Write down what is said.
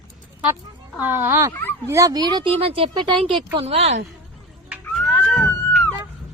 ఇదా వీడియో తీయమని చెప్పే టైంకి ఎక్కువా.